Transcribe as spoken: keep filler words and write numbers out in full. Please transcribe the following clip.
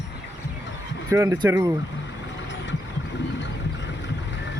చూడండి చెరువు.